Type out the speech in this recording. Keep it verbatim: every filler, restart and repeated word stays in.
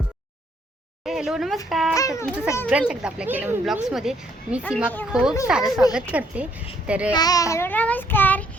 Hello, नमस्कार. तर तुमचं सगळ्यांचं एकदा आपल्या केलं ब्लॉग्समध्ये मी सीमा खूप सारं स्वागत करते. तर हॅलो, नमस्कार.